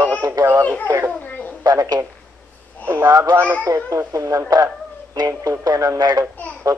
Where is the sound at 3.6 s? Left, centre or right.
Right.